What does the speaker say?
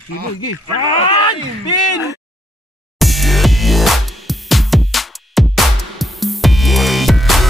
Sige, sige. Pin!